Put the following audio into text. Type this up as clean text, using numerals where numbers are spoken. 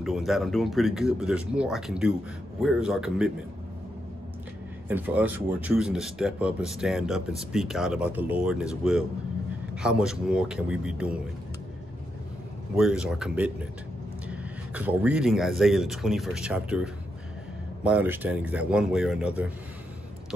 Doing that. I'm doing pretty good, but there's more I can do. Where is our commitment? And for us who are choosing to step up and stand up and speak out about the Lord and his will, how much more can we be doing? Where is our commitment? Because while reading Isaiah, the 21st chapter, my understanding is that one way or another, the